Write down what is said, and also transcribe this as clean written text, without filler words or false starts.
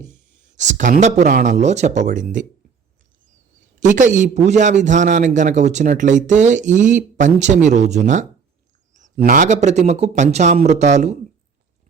స్కంద పురాణంలో చెప్పబడింది. ఇక ఈ పూజా విధానానికి గనక వచ్చినట్లయితే ఈ పంచమి రోజున నాగప్రతిమకు పంచామృతాలు,